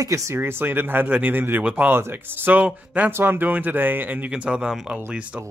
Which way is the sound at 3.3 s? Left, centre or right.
Right.